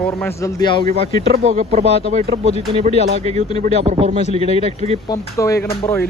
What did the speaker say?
Performance जल्दी आओगी। बाकी टर्बो के ऊपर बात है भाई, टर्बो जितनी बढ़िया लगेगी उतनी बढ़िया परफॉर्मेंस लिखेगी ट्रैक्टर की। पंप तो एक नंबर हो।